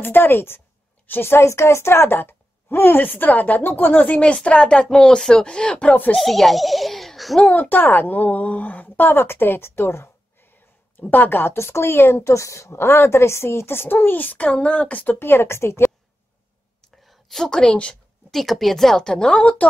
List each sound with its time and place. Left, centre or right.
0.0 s a woman's voice: left
1.4 s a woman's voice: left
4.5 s speech: left
4.8 s speech: centre
6.1 s a child's voice: centre
7.5 s a woman's voice: left
11.0 s a woman's voice: left
11.5 s a woman's voice: left
13.9 s a woman's voice: left
14.4 s speech: left
15.1 s a woman's voice: left
17.0 s a woman's voice: centre
18.3 s speech: centre; by 19.7 s left